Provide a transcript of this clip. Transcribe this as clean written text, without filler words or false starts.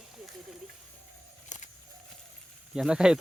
येतोय दगडी. यांना काय?